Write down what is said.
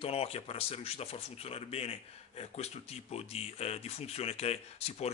Nokia per essere riuscito a far funzionare bene questo tipo di funzione che si può.